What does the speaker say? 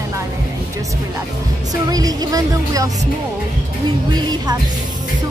Island and just relax. So really, even though we are small, we really have so